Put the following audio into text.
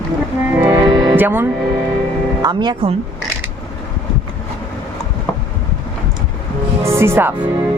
যেমন আমি এখন সিসাপ।